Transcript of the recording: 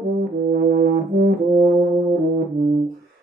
(no speech)